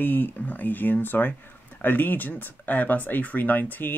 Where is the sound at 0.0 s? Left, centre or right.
Left.